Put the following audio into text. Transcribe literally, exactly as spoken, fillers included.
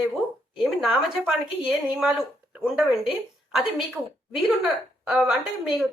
లేవు. ఏమి నామజపానికి ఏ నియమాలు ఉండవండి. అది మీకు వీలున్న, అంటే మీ.